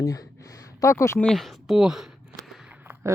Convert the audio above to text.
Також ми по